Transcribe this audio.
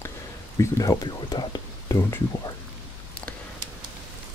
We could help you with that. Don't you worry.